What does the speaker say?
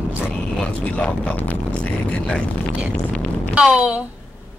From once we logged off and said good night. Yes. So.